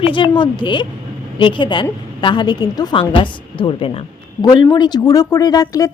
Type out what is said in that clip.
ফ্রিজের মধ্যে রেখে দেন তাহলে কিন্তু ফাঙ্গাস ধরবে না। গোলমরিচ গুঁড়ো করে রাখলে।